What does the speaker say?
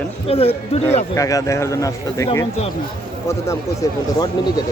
কাকা দেখার জন্য আসলো, দেখি। কত দাম কইছে? রড মিলি।